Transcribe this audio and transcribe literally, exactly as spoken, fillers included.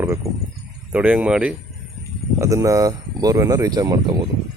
ಮಾಡಬೇಕು. ತೊಡೆಯಂಗೆ ಮಾಡಿ ಅದನ್ನು ಬೋರ್ವೆಲ್ನ ರೀಚಾರ್ಜ್ ಮಾಡ್ಕೊಬೋದು.